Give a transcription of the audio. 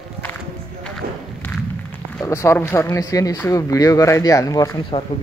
ल सर्प सर्प निस्क्यो नि, यसो भिडियो गराइदिइहाल्नुपर्छ नि सर्प।